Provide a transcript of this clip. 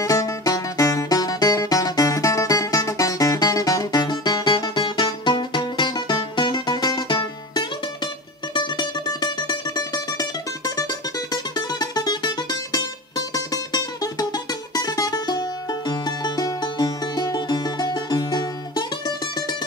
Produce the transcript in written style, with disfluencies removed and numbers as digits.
(no speech)